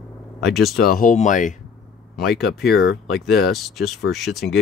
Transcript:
I just hold my mic up here like this, just for shits and giggles.